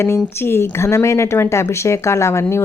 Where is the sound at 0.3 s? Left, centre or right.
Left.